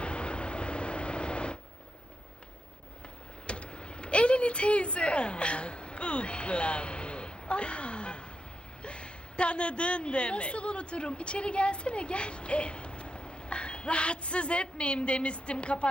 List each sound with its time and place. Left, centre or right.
0.0 s vehicle: left
3.4 s a sound: left
8.8 s a woman's voice: left